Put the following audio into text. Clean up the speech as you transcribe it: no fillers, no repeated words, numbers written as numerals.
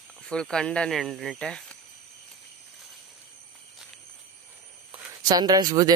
Full ಕಂಡನೆ ಉಂಟು. Sunrise ಬುದೆ.